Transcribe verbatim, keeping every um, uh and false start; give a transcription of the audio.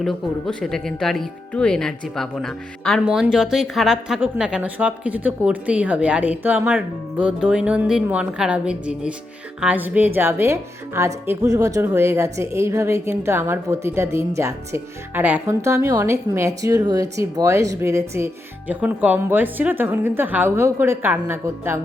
করব সেটা কিন্তু আর একটু এনার্জি পাবো না। আর মন যতই খারাপ থাকুক না কেন সব কিছু তো করতেই হবে। আর এ তো আমার দৈনন্দিন মন খারাপের জিনিস, আসবে যাবে। আজ একুশ বছর হয়ে গেছে, এইভাবেই কিন্তু আমার প্রতিটা দিন যাচ্ছে। আর এখন তো আমি অনেক ম্যাচিওর হয়েছি, বয়স বেড়েছে। যখন কম বয়স ছিল তখন কিন্তু how how করে কান্না করতাম।